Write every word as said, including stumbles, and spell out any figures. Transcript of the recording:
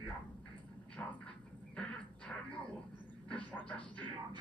Junk. Junk. Did it tell you? This was a steal.